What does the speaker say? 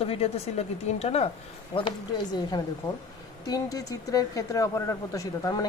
ভিডিওতে ছিল কি তিনটা না? গত ভিডিও এই যে এখানে দেখুন, তিনটি চিত্রের ক্ষেত্রে অপারেটর প্রত্যাশিত, তার মানে।